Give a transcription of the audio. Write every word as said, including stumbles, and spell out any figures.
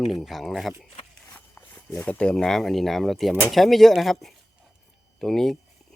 หนึ่งถังนะครับ แล้วก็เติมน้ำอันนี้น้ำเราเตรียมไว้ใช้ไม่เยอะนะครับ ตรงนี้